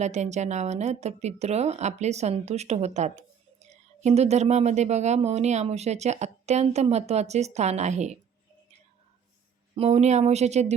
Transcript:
त्यांच्या नावानं, तर पित्र आपले संतुष्ट होतात. हिंदू धर्मामध्ये बघा, मौनी अमावस्याचे अत्यंत महत्त्वाचे स्थान आहे. मौनी अमावस्याच्या.